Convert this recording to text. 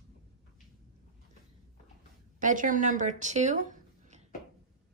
Bedroom number 2.